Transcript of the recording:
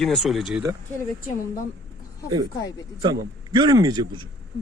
Yine söyleyeceği de. Kelebek camımdan hafif Evet. kaybedeceğim. Tamam. Görünmeyecek ucu.